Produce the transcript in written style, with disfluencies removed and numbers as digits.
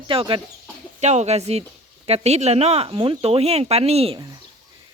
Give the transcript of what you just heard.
เจ้าก็สิกะติดแล้วเนาะหมุนโตแห้งปานนี้